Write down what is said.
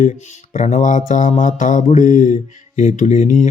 प्रणवाचा माथा बुडे, येतुलेनी.